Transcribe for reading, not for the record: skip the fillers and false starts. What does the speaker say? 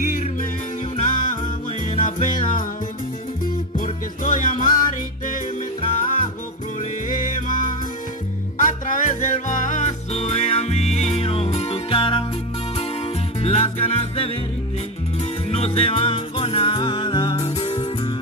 Irme de una buena peda, porque estoy a amarte me trajo problemas. A través del vaso ya miro tu cara, las ganas de verte no se van con nada.